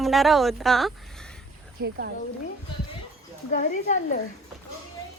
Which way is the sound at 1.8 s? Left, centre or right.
Right.